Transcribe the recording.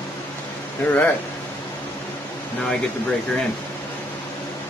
Alright, now I get to break her in.